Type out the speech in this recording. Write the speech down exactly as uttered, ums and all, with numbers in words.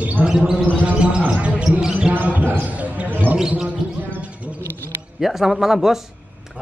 Ya, selamat malam, Bos.